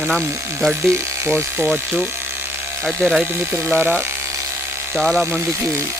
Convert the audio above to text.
మనం గడ్డి పోసుకోవచ్చు. అయితే రైతు మిత్రులారా, చాలామందికి